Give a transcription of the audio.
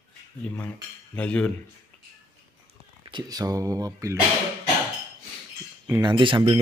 Iki mang Dayun. Cik sopi lho. Nanti sambil.